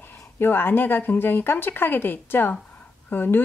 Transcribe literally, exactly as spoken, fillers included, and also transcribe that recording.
요 안에가 굉장히 깜찍하게 돼 있죠. 그.